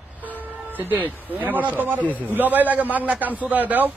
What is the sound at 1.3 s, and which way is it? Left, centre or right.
A man's voice, right.